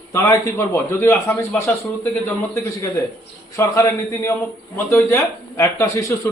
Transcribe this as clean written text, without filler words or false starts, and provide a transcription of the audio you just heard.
তারাই কি করব, যদিও আসামিস ভাষা শুরু থেকে জন্ম থেকে শিখে দেয়, সরকারের নীতি নিয়ম মতো যে একটা শিশু।